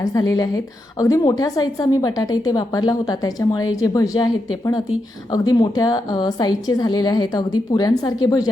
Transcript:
झालेले आहेत. अगदी मोठ्या साईजचा मी बटाटा इथे वापरला होता, त्याच्यामुळे जे भजे आहेत ते पण अगदी मोठ्या साईजचे झालेले आहेत. अगदी पुऱ्यांसारखे भजे.